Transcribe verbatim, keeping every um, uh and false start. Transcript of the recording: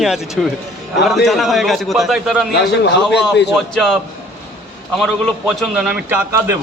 আছে ছবি। এবার তো জানা হয়ে গেছে কোথায়। পাতায় তারা নিয়ে আসে, খাওয়া পচা, আমার ওগুলো পছন্দ না, আমি টাকা দেবো।